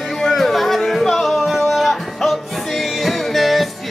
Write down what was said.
My dear boy, well, I hope to see you next year.